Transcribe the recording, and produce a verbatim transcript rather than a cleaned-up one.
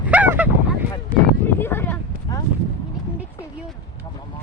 Seviyorum. Ha? Minik minik seviyorum. Tamam.